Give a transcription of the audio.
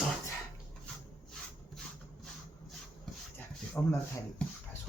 자, 우리 엄마 다리.